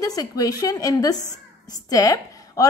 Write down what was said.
This equation in this step, or